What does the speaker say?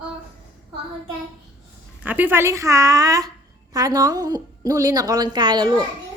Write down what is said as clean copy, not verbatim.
ขอใจ อ่ะพี่ฟาริคะ พาน้องนูรินออกกำลังกายแล้วลูก